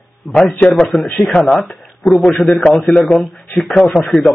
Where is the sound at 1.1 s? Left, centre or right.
Centre.